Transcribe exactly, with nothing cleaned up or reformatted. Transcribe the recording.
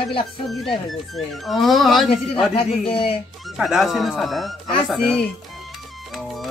এইবিলাক চব্জি টাইপ হৈ গৈছে। অ হয়। বেছি দিন নাথাকো যে। চাদা আছে নে চাদা? আছে। অ।